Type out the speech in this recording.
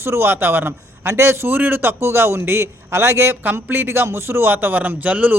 ముసురు వాతావరణం అంటే సూర్యుడు తక్కువగా ఉండి అలాగే కంప్లీట్గా ముసురు వాతావరణం, జల్లులు.